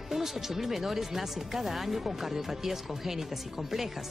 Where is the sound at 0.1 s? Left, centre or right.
Centre.